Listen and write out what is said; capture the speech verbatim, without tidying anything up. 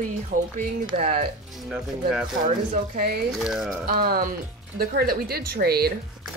Hoping that Nothing the card is happened. okay. Yeah. Um, the card that we did trade.